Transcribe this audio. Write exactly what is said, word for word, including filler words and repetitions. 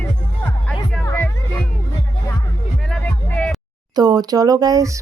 আজকে আমরা এসেছি মেলা দেখতে। তো চলো গাইস।